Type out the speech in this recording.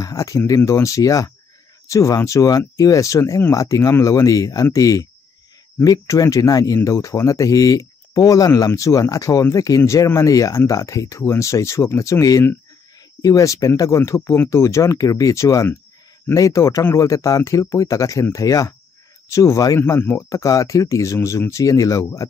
A thinrim dawn si a, chuvang chuan US chuan engmah a ti ngam lo a ni, an ti. MiG-29 indo thlawhna te hi Poland lam chuan a thlawn vekin Germany-ah an dah theih thu an sawi chhuak na chungin US Pentagon thupuangtu John Kirby chuan NATO tangrual te tan thil pawi tak a thlen thei a, chuvangin hmanhmawh taka thil tih zung zung chi a ni lo, a.